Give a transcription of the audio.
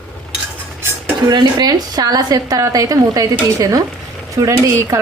చూడండి ఫ్రెండ్స్, చాలాసేపు తర్వాత అయితే మూత అయితే తీసాను. చూడండి ఈ.